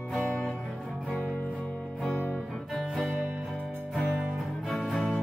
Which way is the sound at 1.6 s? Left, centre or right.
Left.